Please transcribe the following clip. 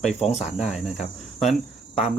ไปฟ้องศาลได้นะครับ เพราะฉะนั้นตาม